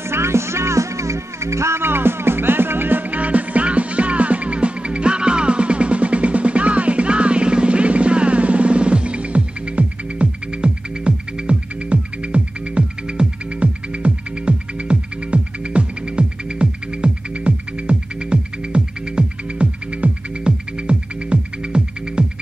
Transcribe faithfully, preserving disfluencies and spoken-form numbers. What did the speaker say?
Sunshine, come on, baby, live in the sunshine. Come on, dai, dai, spinge.